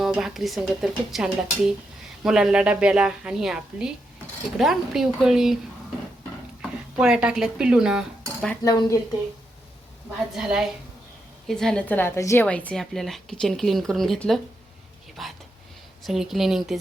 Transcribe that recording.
भाकरी संग तर खूप छान लागती मुलांना डब्याला. आणि ही आपली इकडं आमटी उकळली, पोळ्या टाकल्यात पिल्लूनं, भात लावून गेलते, भात झालाय. हे झालं, चला आता जेवायचं आहे आपल्याला. किचन क्लीन करून घेतलं, हे भात सगळी क्लिनिंग ते.